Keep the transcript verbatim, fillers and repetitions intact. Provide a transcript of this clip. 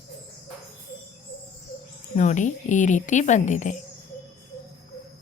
ನೋಡಿ, ಈ ರೀತಿ ಬಂದಿದೆ.